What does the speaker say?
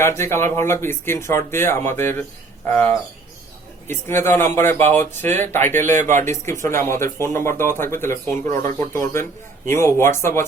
আর যে কালার ভালো লাগবে স্ক্রিনশট দিয়ে আমাদের স্ক্রিনে দেওয়া নাম্বারে বা হচ্ছে টাইটেলে বা ডিসক্রিপশনে আমাদের ফোন নাম্বার দেওয়া থাকবে, তাহলে ফোন করে অর্ডার করতে পারবেন। ইমো হোয়াটসঅ্যাপ আছে।